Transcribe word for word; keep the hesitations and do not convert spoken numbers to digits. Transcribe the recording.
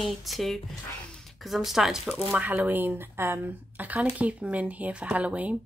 Need to, because I'm starting to put all my Halloween, um, I kind of keep them in here for Halloween.